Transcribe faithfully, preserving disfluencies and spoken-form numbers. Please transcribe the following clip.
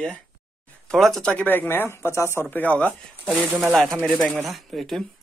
थोड़ा चचा के बैग में है, पचास सौ रुपये का होगा। और ये जो मैं लाया था मेरे बैग में था।